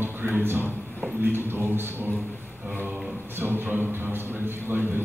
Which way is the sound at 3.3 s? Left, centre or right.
Right.